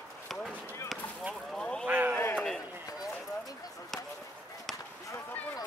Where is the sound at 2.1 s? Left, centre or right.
Left.